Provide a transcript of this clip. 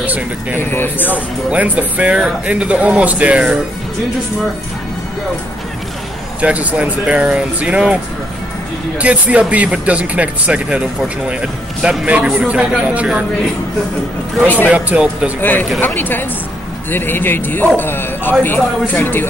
To Ganondorf. Lands the fair into the almost dare. Ginger Smurf. Go. Jaxus lands the bear on Xeno. Gets the up B, but doesn't connect the second hit, unfortunately. That maybe would have killed, I'm not sure. Goes for the up tilt, doesn't quite get it. How many times did AJ do up B? Try to do